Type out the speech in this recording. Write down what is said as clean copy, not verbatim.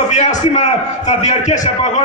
Διάστημα θα διαρκέσει απαγόρευση.